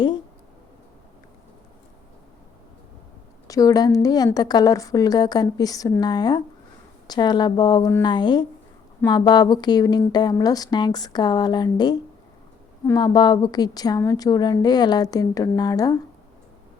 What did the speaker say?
చూడండి ఎంత కలర్ఫుల్గా కనిపిస్తున్నాయో, చాలా బాగున్నాయి. మా బాబుకి ఈవినింగ్ టైంలో స్నాక్స్ కావాలండి. మా బాబుకి ఇచ్చాము. చూడండి ఎలా తింటున్నాడో.